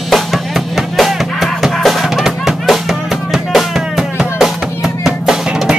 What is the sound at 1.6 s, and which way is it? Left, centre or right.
Music, centre.